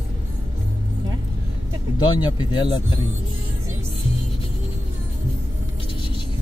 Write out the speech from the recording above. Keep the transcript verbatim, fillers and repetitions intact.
Doña Fidela three.